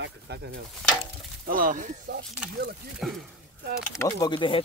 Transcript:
Taca nela. Olha lá. Um saco de gelo aqui, filho. Nossa, o bagulho derrete.